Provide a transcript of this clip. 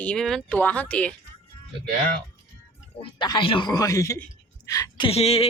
แม่นมันตั๋วเฮาติ จักแล้ว โอ้ย ตายแล้วเว้ย ตี